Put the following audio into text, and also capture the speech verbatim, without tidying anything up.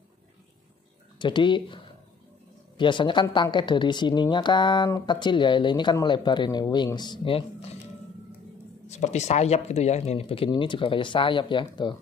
Jadi biasanya kan tangkai dari sininya kan kecil ya, ini kan melebar ini wings ya. Seperti sayap gitu ya. Ini, ini bagian ini juga kayak sayap ya tuh.